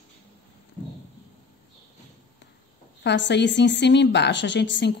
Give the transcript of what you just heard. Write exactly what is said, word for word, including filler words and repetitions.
Faça isso em cima e embaixo. A gente se